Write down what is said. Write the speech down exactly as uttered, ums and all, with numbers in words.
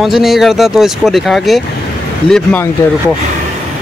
ही नहीं करता, तो इसको दिखा के लिफ्ट मांगते हैं। रुको।